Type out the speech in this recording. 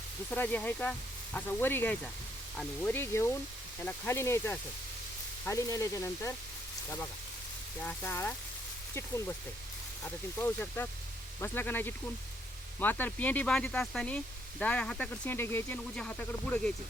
दुसरा जे आहे का असा वरी घ्यायचा आणि वरी घेऊन त्याला खाली न्यायचं. असं खाली नेल्याच्या नंतर त्या बघा, त्या असा आळा चिटकून बसतंय. आता तुम्ही पाहू शकता, बसला का नाही चिटकून? मात्र पेंडी बांधित असताना डाव्या हाताकडे शेंडे घ्यायचे आणि उजव्या हाताकडे बुडं घ्यायचे.